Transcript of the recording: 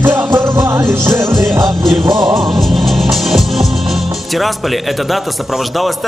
Оборвали жерди об него. В Тирасполе эта дата сопровождалась.